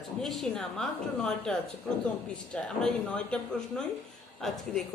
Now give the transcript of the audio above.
বেশি না, মাত্র 9টা আছে প্রথম পৃষ্ঠায়। আমরা এই 9টা প্রশ্নই আজকে দেখব।